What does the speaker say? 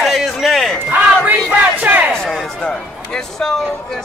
Say his name. Ari Veteran. So it's done. It's so.